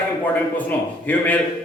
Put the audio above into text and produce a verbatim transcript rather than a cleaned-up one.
Important প্রশ্ন, হিউমেল।